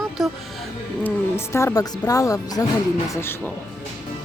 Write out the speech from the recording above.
Starbucks брала, взагалі не зайшло.